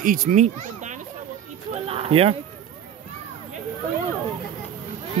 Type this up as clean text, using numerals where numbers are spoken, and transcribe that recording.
Eats meat. The dinosaur will eat you alive. Yeah. Yeah, he will.